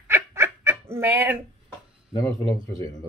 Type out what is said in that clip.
Man. Dat was voorlopig verzinnen.